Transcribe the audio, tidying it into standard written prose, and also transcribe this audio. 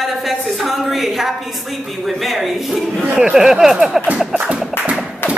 Effects is Hungry, Happy, Sleepy with Mary.